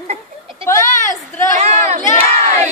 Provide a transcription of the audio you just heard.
Поздравляем!